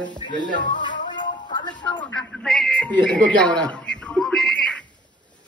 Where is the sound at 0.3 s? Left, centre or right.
Left.